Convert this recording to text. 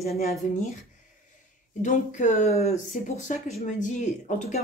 Années à venir. Donc, c'est pour ça que je me dis, en tout cas,